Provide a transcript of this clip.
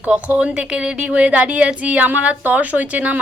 কখন থেকে রেডি হয়ে দাঁড়িয়ে আছি, আমার আর তর সইছে না।